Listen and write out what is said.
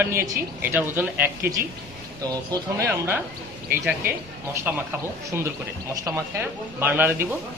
নিয়েছি, এটার ওজন 1 কেজি। তো প্রথমে আমরা এইটাকে মশলা মাখাবো, সুন্দর করে মশলা মাখায় বার্নারে দিব।